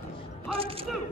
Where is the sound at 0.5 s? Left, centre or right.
Right.